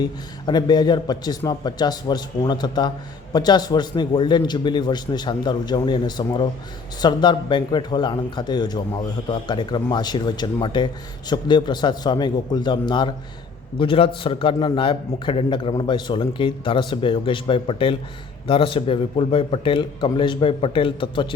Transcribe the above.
અને 2025માં 50 વર્ષ પૂર્ણ થતાં 50 વર્ષની ગોલ્ડન જ્યુબિલી વર્ષની શાનદાર ઉજવણી અને સમારોહ સરદાર બેન્ક્વેટ હોલ, આણંદ ખાતે યોજવામાં આવ્યો હતો. આ કાર્યક્રમમાં આશીર્વચન માટે સુખદેવ પ્રસાદ સ્વામી, ગોકુલધામ નાર, ગુજરાત સરકારના નાયબ મુખ્ય દંડક રમણભાઈ સોલંકી, ધારાસભ્ય યોગેશભાઈ પટેલ, ધારાસભ્ય વિપુલભાઈ પટેલ, કમલેશભાઈ પટેલ, તત્વ.